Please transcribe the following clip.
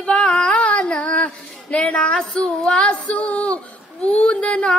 दीवाना, नैना सु आंसू बूंद ना।